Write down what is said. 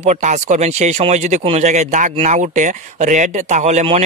উপর টাচ করবেন, সেই সময় যদি কোনো জায়গায় দাগ না উঠে রেড, তাহলে মনে